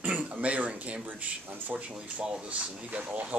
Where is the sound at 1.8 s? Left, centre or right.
Right.